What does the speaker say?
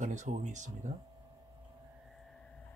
약간의 소음이 있습니다.